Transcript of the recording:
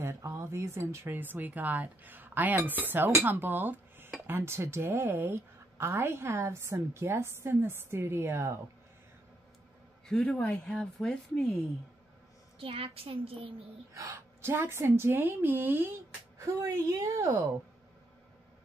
At all these entries we got. I am so humbled. And today I have some guests in the studio. Who do I have with me? Jackson Jamie. Jackson Jamie, who are you?